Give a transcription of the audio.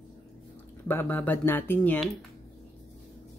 Bababad natin yan.